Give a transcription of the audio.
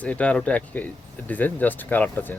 এটা আর ওটা একই ডিজাইন, জাস্ট কালারটা চেঞ্জ।